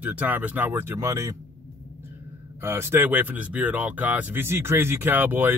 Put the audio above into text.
Your time. It's not worth your money. Stay away from this beer at all costs. If you see Crazy Cowboy,